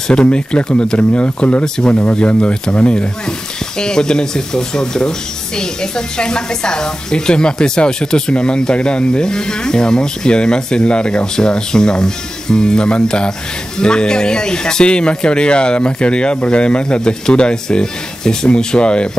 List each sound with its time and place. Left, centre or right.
0.1 s a woman's voice: centre